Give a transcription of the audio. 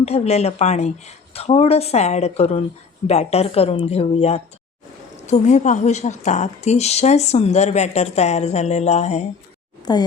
ठेवलेलं पाणी थोडंसं ॲड करून बॅटर करून घेऊयात. तुम्ही पाहू शकता, अतिशय सुंदर बॅटर तयार झालेलं आहे.